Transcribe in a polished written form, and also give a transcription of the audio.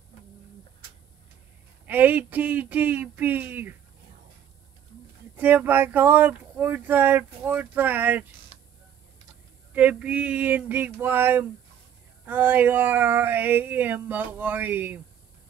HTTP semicolon // WENDYLARRAMORE.